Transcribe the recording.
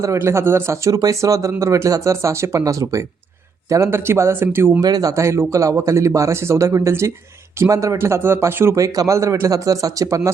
दर भेटले 7700 रुपये, सर्व दर भेटले 7650 रुपये. त्यानंतरची बाजार समिती उंबेडे जात आहे. लोकल आवक आलेली 1214 क्विंटलची. किमान दर भेटले 7500 रुपये, कमाल दर भेटले 7750.